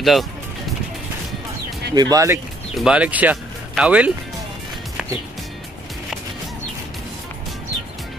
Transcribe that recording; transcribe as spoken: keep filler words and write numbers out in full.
Daw. May balik, may balik siya. Towel?